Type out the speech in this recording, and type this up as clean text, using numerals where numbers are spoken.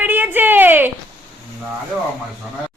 বেরিয়েছে। না রে আমার সোনা।